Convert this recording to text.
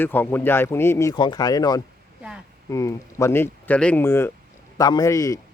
ของคุณยายพรุ่งนี้มีของขายแน่นอน จ้ะ วันนี้จะเร่งมือตำให้